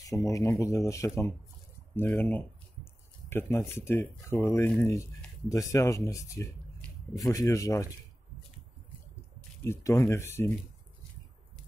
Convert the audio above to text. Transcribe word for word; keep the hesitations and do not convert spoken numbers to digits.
Що можна буде лише там, наверно, п'ятнадцятихвилинній досяжності виїжджати. І то не всім.